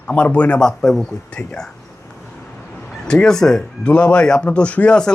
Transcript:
আমার বইনা বাদ পাইব কই থেকে? ঠিক আছে দুলাভাই, আপনি তো শুয়ে আছেন।